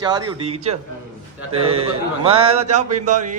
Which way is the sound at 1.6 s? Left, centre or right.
Centre.